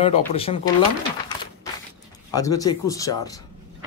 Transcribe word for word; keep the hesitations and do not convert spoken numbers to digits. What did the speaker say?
Operation করলাম, আজকে হচ্ছে একুশ চার।